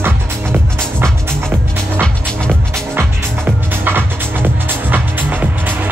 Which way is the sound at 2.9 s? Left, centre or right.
Right.